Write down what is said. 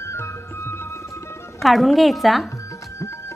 काढून घ्यायचा.